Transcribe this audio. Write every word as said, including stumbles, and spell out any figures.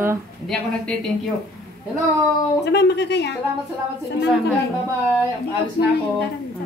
Hindi ako nagte-thank you. Hello! Sumama ka kaya? Salamat, salamat sa inyo lahat. Sumama kami. Bye-bye. Alis na ako.